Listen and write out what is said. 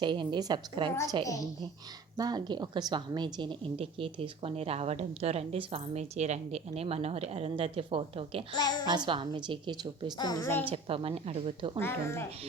చేయండి, సబ్స్క్రైబ్ చేయండి. భాగ్య ఒక స్వామీజీని ఇంటికి తీసుకొని రావడంతో రండి స్వామీజీ రండి అని మనోహరి అరుంధతి ఫోటోకి ఆ స్వామీజీకి చూపిస్తూ నిజం చెప్పమని అడుగుతూ ఉంటుంది.